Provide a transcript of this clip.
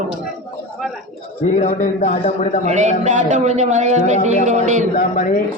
D கிரவுண்டில் இந்த ஆட்டம் முடிந்த இந்த ஆட்டம் முடிஞ்ச மறுகணமே டி கிரவுண்டில். சிந்தாமணி.